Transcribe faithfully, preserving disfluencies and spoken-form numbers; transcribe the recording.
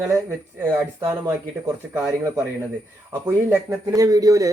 വെച്ച് അടിസ്ഥാനമാക്കിയിട്ട് കുറച്ച് കാര്യങ്ങൾ പറയണത്. അപ്പോൾ ഈ ലഗ്നത്തിലെ വീഡിയോയില്.